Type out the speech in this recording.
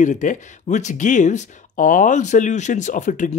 ಇರುತ್ತೆ, which gives all solutions of a.